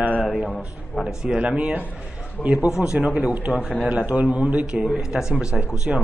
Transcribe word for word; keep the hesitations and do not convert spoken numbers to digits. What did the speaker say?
Digamos, parecida a la mía. Y después funcionó que le gustó en general a todo el mundo y que está siempre esa discusión.